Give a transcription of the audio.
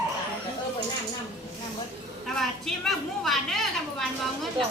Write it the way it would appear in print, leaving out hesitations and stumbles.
เออ เปิดน้ำ น้ำ น้ำเบิด แต่ว่าชิมว่าหมูหวานเด้อ คันบ่หวานบ่เอาเงิน